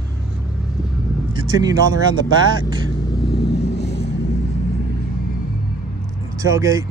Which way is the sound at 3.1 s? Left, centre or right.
Left.